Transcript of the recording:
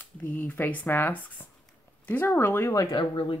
The face masks. These are really like a really